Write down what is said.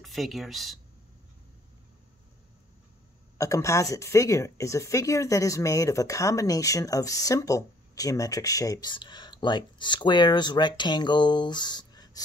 Figures. A composite figure is a figure that is made of a combination of simple geometric shapes like squares, rectangles,